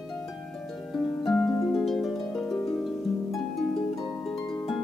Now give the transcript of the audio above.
(no speech)